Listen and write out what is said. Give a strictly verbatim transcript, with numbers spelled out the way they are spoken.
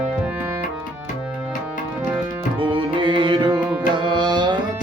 বনের গাছ।